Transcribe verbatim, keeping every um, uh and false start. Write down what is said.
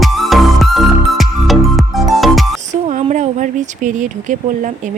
So আমরা overbridge পেরিয়ে ঢুকে পড়লাম। এম।